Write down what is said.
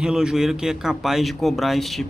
Relojoeiro que é capaz de cobrar esse tipo.